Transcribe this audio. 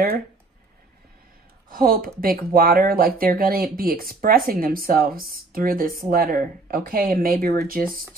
Hope, big water, like they're going to be expressing themselves through this letter, okay? And maybe we're just